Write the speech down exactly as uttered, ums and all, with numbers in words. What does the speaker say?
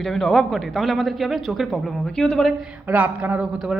ভিটামিনের অভাব ঘটে, তাহলে আমাদের কী হবে? চোখের প্রবলেম হবে। কী হতে পারে? রাতকানা রোগ হতে পারে।